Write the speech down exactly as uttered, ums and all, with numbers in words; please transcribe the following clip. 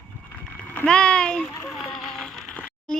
Bye.